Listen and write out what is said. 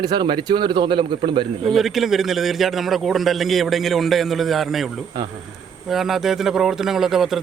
Sir മരിച്ചു എന്നൊരു തോന്നൽ നമുക്ക് ഇപ്പോഴും വരുന്നില്ല. ഒരിക്കലും വരുന്നില്ല. തീർച്ചയായിട്ടും നമ്മുടെ കൂടെ ഉണ്ട്, അല്ലെങ്കിൽ എവിടെയെങ്കിലും ഉണ്ട് എന്നുള്ള ധാരണയേ ഉള്ളൂ. കാരണം അദ്ദേഹത്തിന്റെ പ്രവർത്തനങ്ങളൊക്കെ.